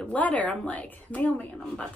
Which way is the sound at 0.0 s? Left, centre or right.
Left.